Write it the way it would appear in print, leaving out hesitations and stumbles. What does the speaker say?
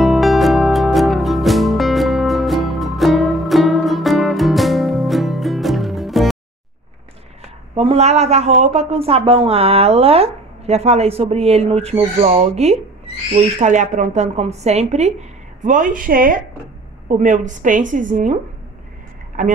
Vamos lá lavar roupa com sabão Ala. Já falei sobre ele no último vlog. O Luiz tá ali aprontando como sempre. Vou encher o meu dispensezinho. A minha